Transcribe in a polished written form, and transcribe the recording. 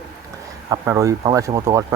আপনার ওই বাংলাদেশের মতো ওয়ার্ক।